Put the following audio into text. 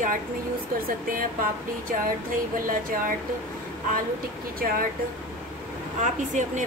चाट में यूज़ कर सकते हैं, पापड़ी चाट, दही भल्ला चाट, आलू टिक्की चाट। आप इसे अपने